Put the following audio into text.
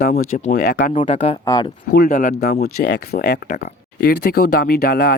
দাম হচ্ছে 51 টাকা আর ফুল ডালার দাম হচ্ছে 101 টাকা। এর থেকেও দামি ডালা।